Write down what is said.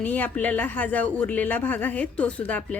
आणि आपल्याला हा जो उरलेला भाग आहे तो सुद्धा आपल्याला.